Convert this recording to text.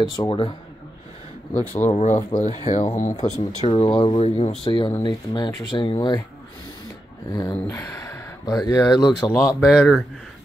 Sorta. Looks a little rough, but hell, I'm gonna put some material over it. You're gonna see underneath the mattress anyway. But yeah, it looks a lot better.